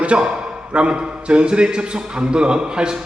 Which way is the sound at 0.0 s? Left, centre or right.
Right.